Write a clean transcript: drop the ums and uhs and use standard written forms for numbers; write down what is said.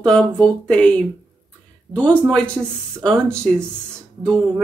Voltei 2 noites antes do